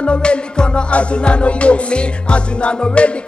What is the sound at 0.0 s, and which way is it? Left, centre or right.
Music, left.